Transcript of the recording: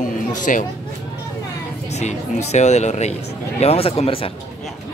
Un museo. Sí, Museo de los Reyes. Ya vamos a conversar.